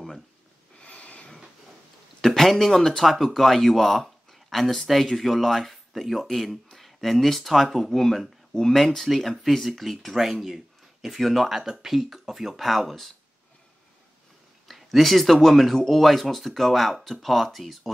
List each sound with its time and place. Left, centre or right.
0.7 s a sound: left
2.2 s speech: centre
14.7 s speech: centre